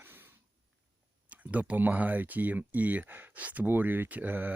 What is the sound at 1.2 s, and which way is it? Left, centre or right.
Speech, right.